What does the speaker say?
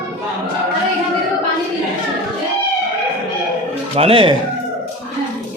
মানে।